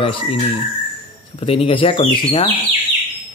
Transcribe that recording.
Guys, ini seperti ini guys ya kondisinya.